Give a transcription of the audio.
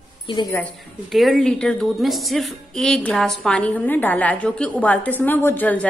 ये देखिए guys, 1.5 litre दूध में सिर्फ 1 ग्लास पानी हमने डाला है, जो कि उबालते समय वो जल जाए।